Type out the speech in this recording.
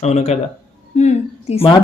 అవునా కదా?